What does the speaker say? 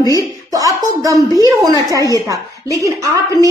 तो आपको गंभीर होना चाहिए था, लेकिन आपने।